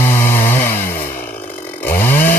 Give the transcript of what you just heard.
(no speech)